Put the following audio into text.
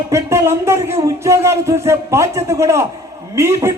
బిడ్డలందరికీ ఉద్యోగాలు చూసే బాధ్యత కూడా మీ బిడ్డ.